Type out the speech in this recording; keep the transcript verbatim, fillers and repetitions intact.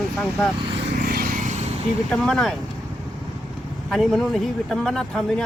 सांगतात. ही विटंबना आहे आणि म्हणून ही विटंबना थांबविण्या.